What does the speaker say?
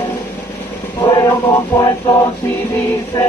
Fueron compuestos y diseñados.